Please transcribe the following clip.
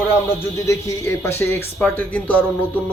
আমরা যদি দেখি এই পাশে এক্সপার্টের কিন্তু আরো নতুন।